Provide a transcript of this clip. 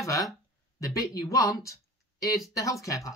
However, the bit you want is the healthcare part.